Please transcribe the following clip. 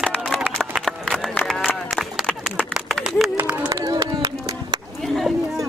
Gracias.